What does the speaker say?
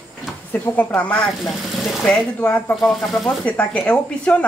Se você for comprar máquina, você pede Eduardo pra colocar pra você, tá? Que é opcional.